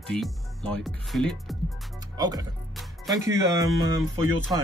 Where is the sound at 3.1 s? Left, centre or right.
Centre.